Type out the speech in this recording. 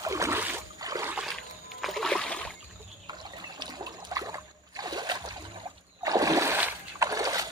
(no speech)